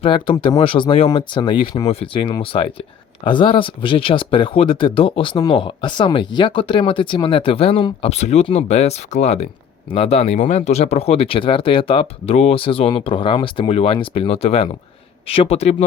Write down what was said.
Проектом ти можеш ознайомитися на їхньому офіційному сайті. А зараз вже час переходити до основного, а саме як отримати ці монети Venom абсолютно без вкладень. На даний момент уже проходить четвертий етап другого сезону програми стимулювання спільноти Venom. Що потрібно